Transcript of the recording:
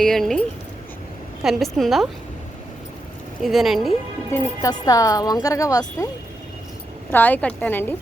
ఇదిగోండి, కనిపిస్తుందా? ఇదేనండి. దీనికి కాస్త వంకరగా వస్తే రాయి కట్టానండి.